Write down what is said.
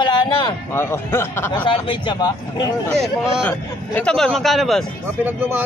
Wala na. Oo. Nasa salvage na ba? Hindi, mga Ito boss, magkano boss? Mga pinagluma.